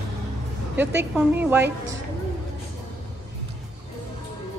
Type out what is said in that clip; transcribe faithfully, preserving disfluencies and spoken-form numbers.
You take for me white.